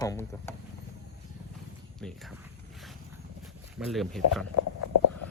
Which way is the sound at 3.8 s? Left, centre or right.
Centre.